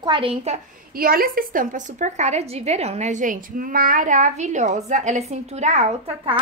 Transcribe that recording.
40. E olha essa estampa super cara de verão, né, gente? Maravilhosa. Ela é cintura alta, tá?